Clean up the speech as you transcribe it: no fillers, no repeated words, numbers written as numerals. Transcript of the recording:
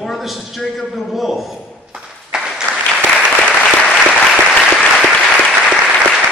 This is Jacob DeWolf.